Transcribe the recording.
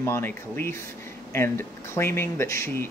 Imane Khelif and claiming that she